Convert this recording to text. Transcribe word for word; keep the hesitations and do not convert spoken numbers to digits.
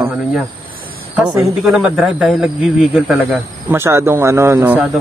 Ano niya. Kasi Okay. hindi ko na ma-drive dahil nag-wiggle talaga. Masyadong ano, no? Masyadong.